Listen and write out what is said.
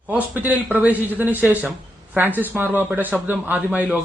ഹോസ്പിറ്റലിൽ പ്രവേശിച്ചതിനു ശേഷം ഫ്രാൻസിസ് മാർപ്പാപ്പയുടെ ശബ്ദം ആദ്യമായി ലോകം.